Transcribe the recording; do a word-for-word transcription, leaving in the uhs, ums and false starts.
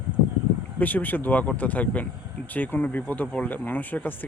বেশি বেশি দোয়া করতে থাকবেন। যে কোনো বিপদে পড়লে মানুষের কাছ থেকে।